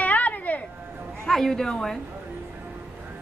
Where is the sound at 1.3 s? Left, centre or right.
Centre.